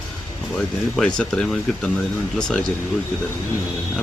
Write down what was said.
അപ്പോൾ ഇതിന് പൈസ എത്രയും വേഗം കിട്ടുന്നതിന് വേണ്ടിയിട്ടുള്ള സാഹചര്യങ്ങൾ ഒരുക്കി തരണം.